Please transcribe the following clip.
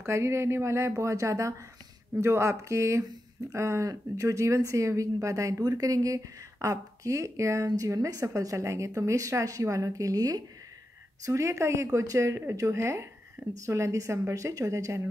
लाभकारी रहने वाला है, बहुत ज़्यादा जो आपके जो जीवन से विघ्न बाधाएं दूर करेंगे, आपकी जीवन में सफलता लाएंगे। तो मेष राशि वालों के लिए सूर्य का ये गोचर जो है 16 दिसंबर से 14 जनवरी।